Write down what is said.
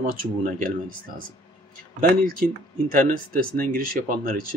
Çubuğuna gelmeniz lazım. Ben ilkin internet sitesinden giriş yapanlar için.